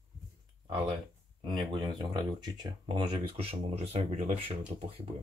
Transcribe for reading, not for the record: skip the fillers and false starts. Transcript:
Ale nebudem s ňou hrať určite. Možno, že vyskúšam, možno, že sa mi bude lepšie, ale to pochybujem.